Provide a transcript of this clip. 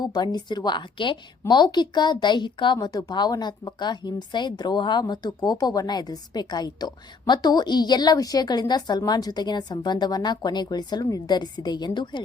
ಬಣ್ಣಿಸಿರುವ ಆಕೆ, ಮೌಖಿಕ, ದೈಹಿಕ ಮತ್ತು ಭಾವನಾತ್ಮಕ ಹಿಂಸೆ, ದ್ರೋಹ ಮತ್ತು ಕೋಪವನ್ನು ಎದುರಿಸಬೇಕಾಯಿತು ಮತ್ತು ಈ ಎಲ್ಲ ವಿಷಯಗಳಿಂದ ಸಲ್ಮಾನ್ ಜೊತೆಗಿನ ಸಂಬಂಧವನ್ನ ಕೊನೆಗೊಳಿಸಲು ನಿರ್ಧರಿಸಿದೆ ಎಂದು ಹೇಳಿದ್ದಾರೆ.